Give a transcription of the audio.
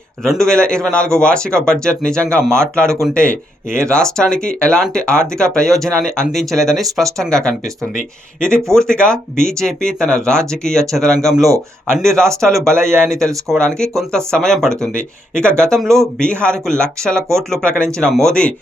2024 వార్షిక బడ్జెట్ నిజంగా మాట్లాడుకుంటే ఏ రాష్ట్రానికి ఎలాంటి ఆర్థిక ప్రయోజనాన్ని అందించలేదని స్పష్టంగా కనిపిస్తుంది. ఇది పూర్తిగా బీజేపీ తన రాజకీయ చదరంగంలో అన్ని రాష్ట్రాలు బలయ్యాయని తెలుసుకోవడానికి కొంత సమయం పడుతుంది. ఇక గతంలో బీహార్కు లక్షల కోట్లు ప్రకటించిన మోదీ.